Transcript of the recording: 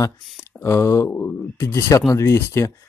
50 на 200.